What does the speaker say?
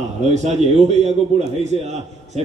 Rohecha jey he'íva ko purahéi che ha. Che.